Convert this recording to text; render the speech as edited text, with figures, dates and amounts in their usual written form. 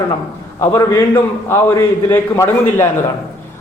അവർ വീണ്ടും ആ ഒരു ഇതിലേക്ക് മടങ്ങുന്നില്ല എന്നതാണ്.